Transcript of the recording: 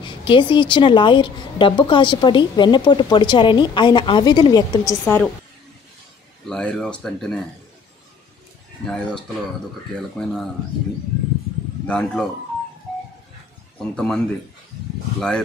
Case ఇచ్చిన lawyer డబ్బు కాచుపడి వెన్నుపోటు పొడిచారని ఆయన ఆవేదన వ్యక్తం చేశారు. లాయర్ వ్యవస్థ అంటేనే న్యాయ వ్యవస్థలో అదొక కీలకమైన ఇది. దాంట్లో కొంతమంది లాయర్.